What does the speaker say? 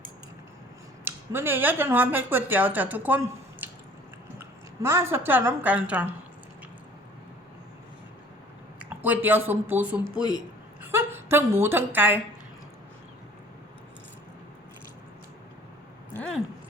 มื้อนี้ยายจันหอมเฮ็ดก๋วยเตี๋ยวจ้ะทุกคน มาแซ่บๆนำกันจ้ะ ก๋วยเตี๋ยวสุมปูสุมปุ้ย ทั้งหมูทั้งไก่